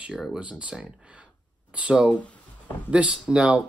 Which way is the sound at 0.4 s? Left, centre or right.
Right.